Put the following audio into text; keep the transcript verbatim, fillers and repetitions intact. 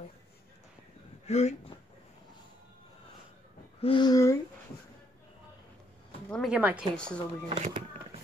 Let me get my cases over here.